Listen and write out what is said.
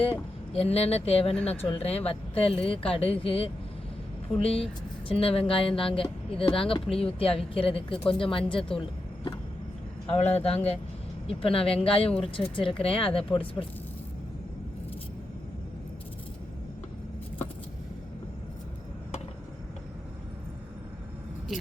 என்னென்ன தேவைன்னு நான் சொல்கிறேன். வத்தல், கடுகு, புளி, சின்ன வெங்காயம் தாங்க. இது தாங்க புளி ஊற்றி அவிக்கிறதுக்கு. கொஞ்சம் மஞ்சத்தூள், அவ்வளோதாங்க. இப்போ நான் வெங்காயம் உரித்து வச்சுருக்கிறேன். அதை பொடிசு பொடிசு.